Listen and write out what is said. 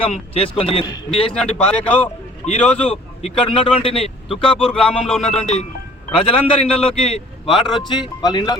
చేసుకొని చేసినటువంటి పాలకలో ఈ రోజు ఇక్కడ ఉన్నటువంటి తుక్కాపూర్ గ్రామంలో ఉన్నటువంటి ప్రజలందరి ఇళ్లలోకి వాటర్ వచ్చి వాళ్ళ ఇళ్ళ.